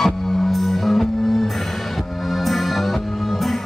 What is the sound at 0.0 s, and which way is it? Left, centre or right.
Music, centre.